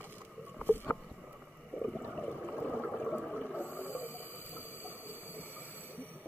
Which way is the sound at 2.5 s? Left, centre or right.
Left.